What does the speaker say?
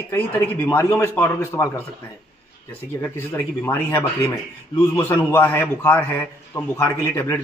कई तरह की बीमारियों में इस पाउडर का इस्तेमाल कर सकते हैं। जैसे कि अगर किसी तरह की बीमारी है बकरी में, लूज मोशन हुआ है, बुखार है, तो हम बुखार के लिए टेबलेट।